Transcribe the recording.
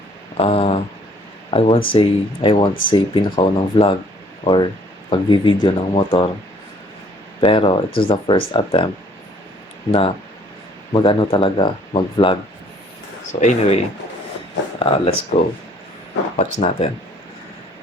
I won't say pinakaunang vlog or pagvi-video ng motor. Pero it was the first attempt na mag-ano talaga, mag-vlog. So anyway, let's go. Watch natin.